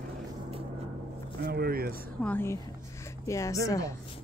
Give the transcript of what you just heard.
I don't know where he is. Well, he, yeah, so.